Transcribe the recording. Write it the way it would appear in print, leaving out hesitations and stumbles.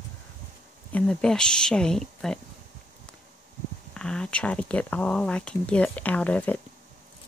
in the best shape, but I try to get all I can get out of it.